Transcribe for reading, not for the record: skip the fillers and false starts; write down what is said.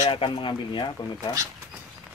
Saya akan mengambilnya, pemirsa.